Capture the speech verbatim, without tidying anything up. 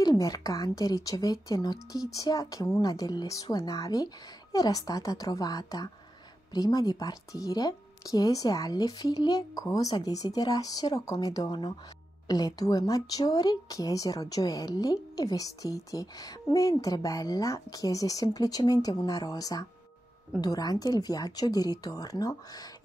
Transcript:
Il mercante ricevette notizia che una delle sue navi era stata trovata. Prima di partire, chiese alle figlie cosa desiderassero come dono. Le due maggiori chiesero gioielli e vestiti, mentre Bella chiese semplicemente una rosa. Durante il viaggio di ritorno,